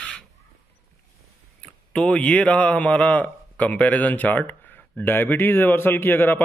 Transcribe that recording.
तो ये रहा हमारा comparison chart. Diabetes reversal की अगर अपन